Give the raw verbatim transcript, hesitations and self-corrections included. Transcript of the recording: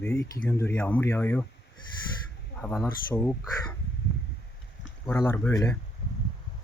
İki gündür yağmur yağıyor. Havalar soğuk. Buralar böyle.